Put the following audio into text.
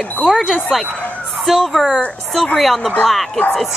Gorgeous, like silvery on the black. It's